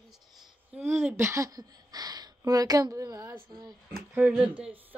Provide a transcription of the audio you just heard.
It's really bad. Well, I can't believe my eyes when I heard that they.